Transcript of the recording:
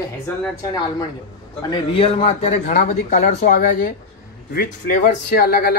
Hazelnut છે અને almond છે. અને રિયલમાં અત્યારે ઘણા બધી કલર્સો આવ્યા છે, વિથ ફ્લેવર્સ છે અલગ અલગ.